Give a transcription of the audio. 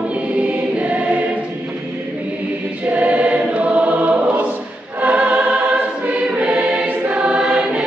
Dirige nos as we raise thy